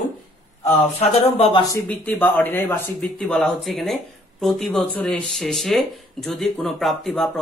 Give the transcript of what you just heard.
সাধারণ বা বার্ষিক বৃত্তি বা অর্ডিনারি বার্ষিক বৃত্তি বলা হচ্ছে এখানে প্রতি বছরের শেষে যদি কোনো প্রাপ্তি বা